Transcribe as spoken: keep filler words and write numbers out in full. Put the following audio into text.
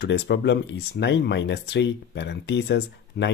Today's problem is nine minus three parenthesis nine.